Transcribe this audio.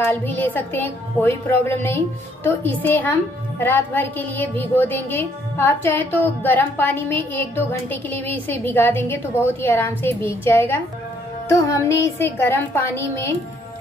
भी ले सकते हैं, कोई प्रॉब्लम नहीं। तो इसे हम रात भर के लिए भिगो देंगे। आप चाहे तो गर्म पानी में 1-2 घंटे के लिए भी इसे भिगा देंगे तो बहुत ही आराम से भीग जाएगा। तो हमने इसे गर्म पानी में